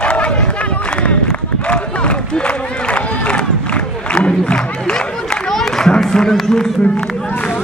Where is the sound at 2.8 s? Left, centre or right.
Left.